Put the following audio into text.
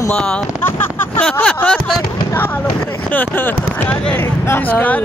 Ma.